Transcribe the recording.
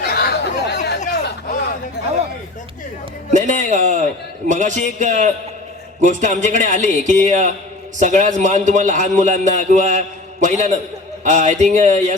नाही नाही, मगाशी एक गोष्ट आमच्याकडे आली की सगळाच मान तुम्हाला लहान मुलांना किंवा महिलांना, I think या.